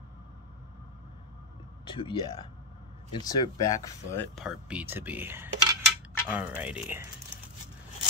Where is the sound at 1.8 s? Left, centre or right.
Left.